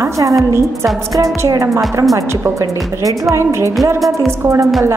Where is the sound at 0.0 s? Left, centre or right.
Right.